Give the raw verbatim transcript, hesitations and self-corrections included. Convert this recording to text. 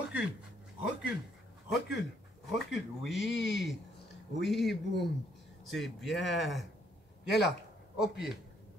Recule, recule, recule, recule. Oui, oui, boum. C'est bien. Viens là, au pied.